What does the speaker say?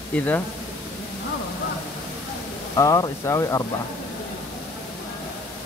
إذا R يساوي 4.